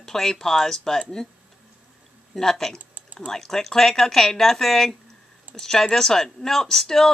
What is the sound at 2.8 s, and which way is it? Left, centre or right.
Typing, right.